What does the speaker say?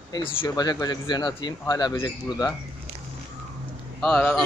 En iyisi şöyle bacak bacak üzerine atayım. Hala böcek burada. Ağır ağır.